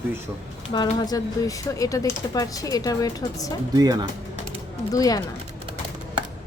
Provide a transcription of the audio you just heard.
200। 12,200। এটা দেখতে পাচ্ছি, এটার ওয়েট হচ্ছে 2 আনা। 2 আনা।